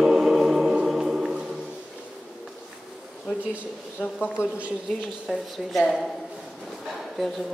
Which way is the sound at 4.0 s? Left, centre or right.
Left.